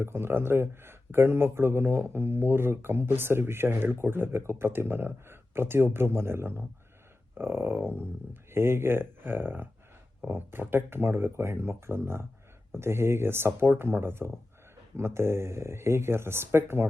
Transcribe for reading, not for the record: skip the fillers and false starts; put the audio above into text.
ಅಂದರೆ ಗಂಡು ಮಕ್ಳಿಗೂ ಮೂರು ಕಂಪಲ್ಸರಿ ವಿಷಯ ಹೇಳ್ಕೊಡ್ಲೇಬೇಕು ಪ್ರತಿಯೊಬ್ಬರ ಮನೆಯಲ್ಲೂ. ಹೇಗೆ ಪ್ರೊಟೆಕ್ಟ್ ಮಾಡಬೇಕು ಹೆಣ್ಮಕ್ಳನ್ನು, ಮತ್ತು ಹೇಗೆ ಸಪೋರ್ಟ್ ಮಾಡೋದು, ಮತ್ತು ಹೇಗೆ ರೆಸ್ಪೆಕ್ಟ್ ಮಾಡೋದು.